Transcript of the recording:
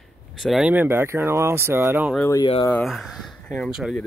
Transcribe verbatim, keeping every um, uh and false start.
I said I ain't been back here in a while, so I don't really, uh, hey, I'm trying to get